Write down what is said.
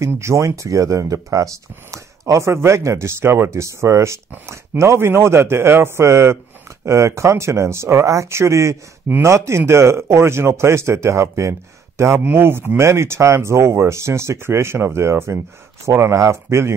been joined together in the past. Alfred Wegener discovered this first. Now we know that the Earth continents are actually not in the original place that they have been. They have moved many times over since the creation of the Earth in 4.5 billion.